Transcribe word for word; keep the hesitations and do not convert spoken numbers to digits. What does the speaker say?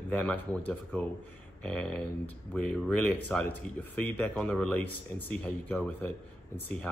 that much more difficult. And we're really excited to get your feedback on the release and see how you go with it and see how